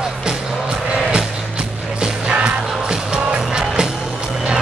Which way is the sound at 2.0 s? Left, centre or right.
Right.